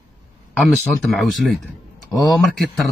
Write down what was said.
Amisomta Macawisleyda oo markii.